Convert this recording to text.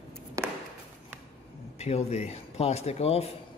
Peel the plastic off.